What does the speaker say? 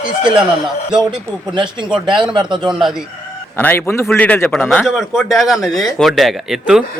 తీసుకెళ్ళాను అన్న. ఇది ఒకటి. ఇప్పుడు నెక్స్ట్ ఇంకో డ్యాగన్ పెడతా చూడండి అది. అన్న, ఈ పుంజు ఫుల్ డీటెయిల్ చెప్పండి అన్న. కోట్ డ్యాగ అన్నది. కోట్ డ్యాగ. ఎత్తు?